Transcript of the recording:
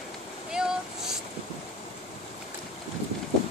Leo.